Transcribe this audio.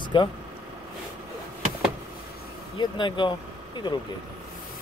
Jednego i drugiego.